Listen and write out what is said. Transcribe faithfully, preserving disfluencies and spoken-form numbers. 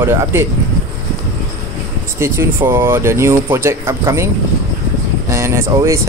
The update. Stay tuned for the new project upcoming, and as always.